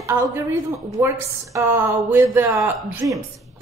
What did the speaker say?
Algorithm works with dreams.